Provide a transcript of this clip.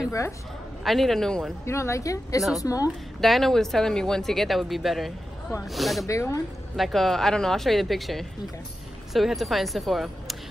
Brush? I need a new one. You don't like it? It's No. too small? Diana was telling me one to get that would be better. What? Like a bigger one? Like, I don't know. I'll show you the picture. Okay. So we have to find Sephora.